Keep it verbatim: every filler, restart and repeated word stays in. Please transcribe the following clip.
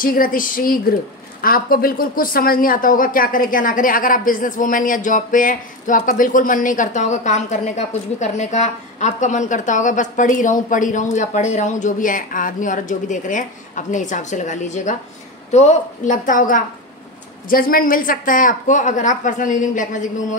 शीघ्र अति शीघ्र। आपको बिल्कुल कुछ समझ नहीं आता होगा क्या करे क्या ना करे। अगर आप बिजनेस वुमेन या जॉब पे हैं तो आपका बिल्कुल मन नहीं करता होगा काम करने का, कुछ भी करने का। आपका मन करता होगा बस पड़ी रहूं पड़ी रहूं या पड़े रहूं, जो भी है आदमी औरत जो भी देख रहे हैं अपने हिसाब से लगा लीजिएगा। तो लगता होगा जजमेंट मिल सकता है आपको अगर आप personal healing black magic.